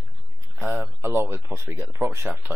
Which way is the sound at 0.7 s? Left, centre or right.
Right.